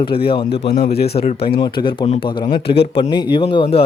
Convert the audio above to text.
ரீதியாக வந்து பார்த்தீங்கன்னா விஜய் சார் பயங்கரமாக ட்ரிகர் பண்ணணும் பார்க்குறாங்க. ட்ரிகர் பண்ணி இவங்க வந்து.